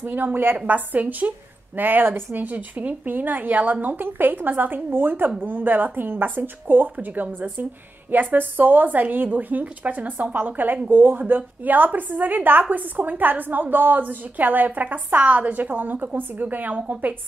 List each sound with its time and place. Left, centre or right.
0.0 s a woman's voice: right
0.7 s a woman's voice: right